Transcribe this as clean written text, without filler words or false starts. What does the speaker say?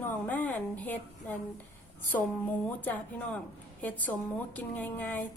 น้องมาเฮ็ดอันส้มหมูจ้ะพี่น้องเฮ็ดส้มหมูกินง่ายๆ